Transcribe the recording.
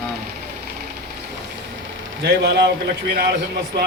Jai బాలావక Lakshmi Narasimhaswamy.